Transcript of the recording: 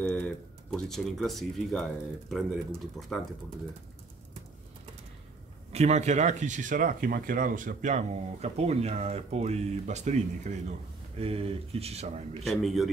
Posizioni in classifica e prendere punti importanti a Pontedera. Chi mancherà, chi ci sarà, chi mancherà lo sappiamo, Capogna e poi Bastrini credo, e chi ci sarà invece? È migliori.